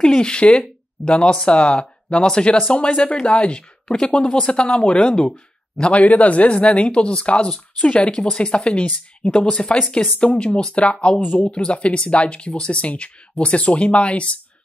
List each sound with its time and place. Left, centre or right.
0.0 s speech: left